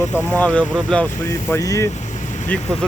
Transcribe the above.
Там мав і обробляв свої паї, їх.